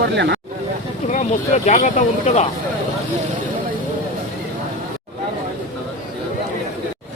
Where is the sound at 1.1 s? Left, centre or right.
Left.